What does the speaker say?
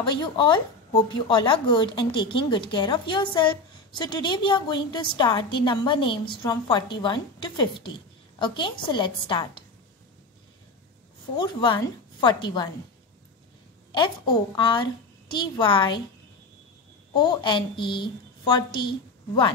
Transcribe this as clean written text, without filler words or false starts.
How are you all? Hope you all are good and taking good care of yourself. So today we are going to start the number names from 41 to 50. Okay, so let's start. 4 1 41. F O R T Y O N E 41.